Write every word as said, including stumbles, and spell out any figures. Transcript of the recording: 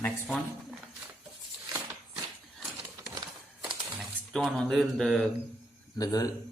Next one next one வந்து இந்த இந்த கேர்ள்.